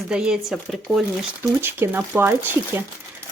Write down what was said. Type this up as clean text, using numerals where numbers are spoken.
Здається, прикольні штучки на пальчики.